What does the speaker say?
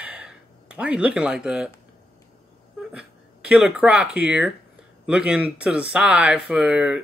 Why are you looking like that? Killer Croc here, looking to the side for